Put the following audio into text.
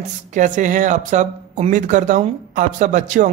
कैसे हैं आप सब? उम्मीद करता हूं आप सब अच्छे होंगे।